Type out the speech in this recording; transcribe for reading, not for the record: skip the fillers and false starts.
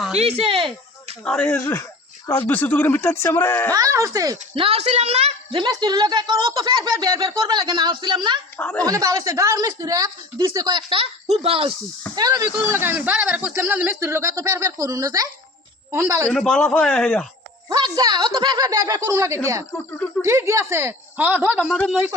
কিসে? আরে রাজমিস্ত্রি তো করে মিথ্যা দিচ্ছে আমারে। ভালো হচ্ছে না, হচ্ছিলাম না যে মিস্ত্রি লোক করো তো ফের ফের বের বের করবে লাগে না, হচ্ছিলাম না। ওখানে ভালো হচ্ছে, গাঁর মিস্ত্রি দিছে কয়েকটা, খুব ভালো হচ্ছে। এরকমই করুন লাগে। আমি বারে বারে করছিলাম না যে মিস্ত্রি লোক এত ফের ফের করুন না যে, ওখানে ভালো হচ্ছে। এনে বালা পায় হেয়া। ভাগা, অত ফের ফের বের বের করুন লাগে কিয়া? ঠিক আছে, হ্যাঁ, ঢোল বামার।